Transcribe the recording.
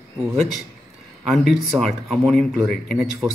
OH and its salt ammonium chloride NH4